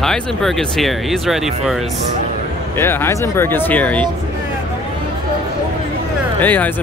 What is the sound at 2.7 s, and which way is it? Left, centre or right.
Speech, centre.